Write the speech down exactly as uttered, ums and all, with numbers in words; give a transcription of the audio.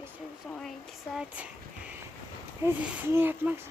Sonra iki saat editini yapmak.